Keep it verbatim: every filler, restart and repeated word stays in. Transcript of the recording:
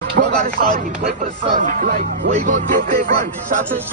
Bro got a shot, he play for the sun. Like, what you gonna do if they run? Shout to